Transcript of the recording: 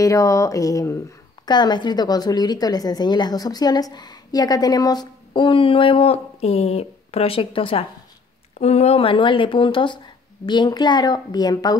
Pero cada maestrito con su librito les enseñé las dos opciones. Y acá tenemos un nuevo proyecto, o sea, un nuevo manual de puntos bien claro, bien pausado.